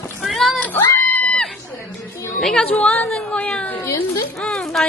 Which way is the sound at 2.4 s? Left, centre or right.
Centre.